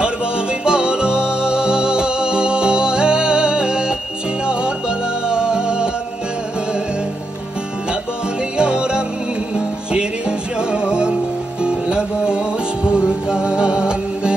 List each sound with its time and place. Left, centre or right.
0.0 s music: centre
8.5 s music: centre